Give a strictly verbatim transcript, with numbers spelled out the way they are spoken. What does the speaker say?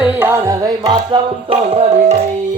யானதை மாற்றவும் தோன்றவில்லை.